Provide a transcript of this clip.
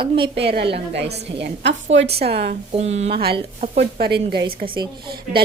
Pag may pera lang, guys, ayan. Afford sa, kung mahal, afford pa rin, guys, kasi.